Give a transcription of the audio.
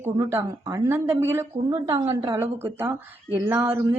கொன்னுட்டாங்க, அண்ணன் தம்பிகளை கொன்னுட்டாங்கன்ற அளவுக்கு தான் எல்லாருமே.